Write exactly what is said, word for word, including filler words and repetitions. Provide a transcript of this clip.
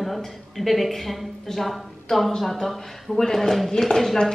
Note ال B B crème، j'adore j'adore، هو اللي غادي ندير. Je.